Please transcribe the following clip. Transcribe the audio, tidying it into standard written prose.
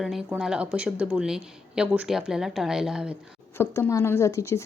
करणे, कोणाला अपशब्द बोलणे या गोष्टी आपल्याला टाळायला हव्यात. फक्त मानवजातीचीच.